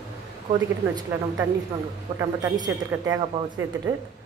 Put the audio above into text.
கொதிக்கிட்டுன்னு வச்சுக்கலாம். நம்ம தண்ணி ஒரு டம்ளர் தண்ணி சேர்த்துருக்க தேங்காய் பாவு சேர்த்துட்டு.